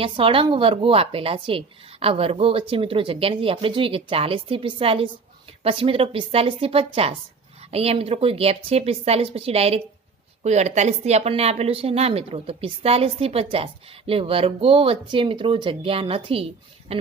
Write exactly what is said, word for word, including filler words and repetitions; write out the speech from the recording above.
સળંગ વર્ગો આપેલા છે. આ વર્ગો વચ્ચે મિત્રો જગ્યા નથી. આપણે જોઈએ કે ચાલીસથી પિસ્તાલીસ, પછી મિત્રો પિસ્તાલીસથી પચાસ. અહીંયા મિત્રો કોઈ ગેપ છે? પિસ્તાલીસ પછી ડાયરેક્ટ કોઈ અડતાલીસથી આપણને આપેલું છે? ના મિત્રો, તો પિસ્તાલીસથી પચાસ એટલે વર્ગો વચ્ચે મિત્રો જગ્યા નથી. અને